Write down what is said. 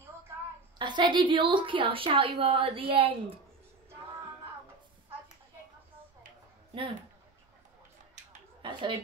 I said if you're lucky, I'll shout you out at the end. No. That's how we.